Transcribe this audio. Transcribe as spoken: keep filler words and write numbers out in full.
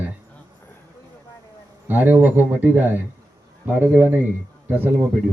હારે વખો મટી જાય, પાડે દેવા નહીં, ટસલમાં પડ્યું.